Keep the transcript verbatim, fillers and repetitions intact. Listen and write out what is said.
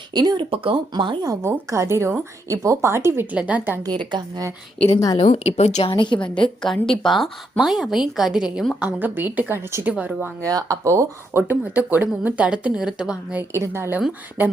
இன்னொரு பக்கம் மாயாவும் கதிரும் இப்போ பாட்டி வீட்டில் தான் தங்கி இருக்காங்க. இருந்தாலும் இப்போ ஜானகி வந்து கண்டிப்பாக மாயாவையும் கதிரையும் அவங்க வீட்டுக்கு அழைச்சிட்டு வருவாங்க. அப்போது ஒட்டுமொத்த குடும்பமும் தடுத்து நிறுத்துவாங்க. இருந்தாலும் நம்ம.